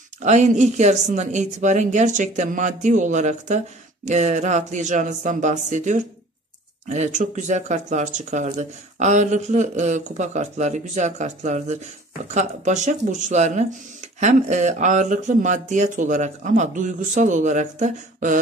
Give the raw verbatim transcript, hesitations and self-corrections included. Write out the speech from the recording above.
Ayın ilk yarısından itibaren gerçekten maddi olarak da e, rahatlayacağınızdan bahsediyor. E, çok güzel kartlar çıkardı. Ağırlıklı e, kupa kartları güzel kartlardır. Başak burçlarını hem e, ağırlıklı maddiyat olarak ama duygusal olarak da e,